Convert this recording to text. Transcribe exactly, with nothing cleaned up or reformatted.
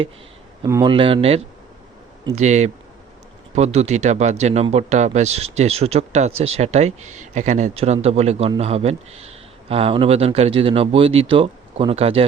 মূল্যায়নের যে পদ্ধতিটা বা যে নম্বরটা বা যে সূচকটা আছে, সেটাই এখানে চূড়ান্ত বলে গণ্য হবেন। অনুবেদনকারী যদি নব্বই দিত কোনো কাজে।